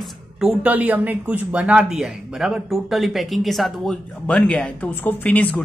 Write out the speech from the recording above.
Totally हमने कुछ बना दिया है, बराबर, टोटली पैकिंग के साथ वो बन गया है, तो उसको फिनिश गुड।